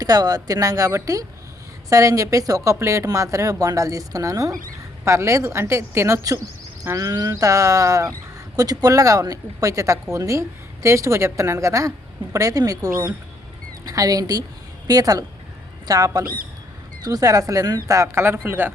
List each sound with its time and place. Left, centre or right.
0.0 s speech: right
5.0 s speech: right
6.9 s speech: right
8.5 s speech: right
17.8 s a man's voice: right